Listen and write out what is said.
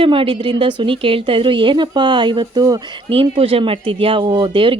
ಮಾಡಿದ್ರಿಂದ ಸುನಿ ಕೇಳ್ತಾಯಿದ್ರು, ಏನಪ್ಪ ಇವತ್ತು ನೀನು ಪೂಜೆ ಮಾಡ್ತಿದ್ಯಾ, ಓ ದೇವ್ರಿಗೆ.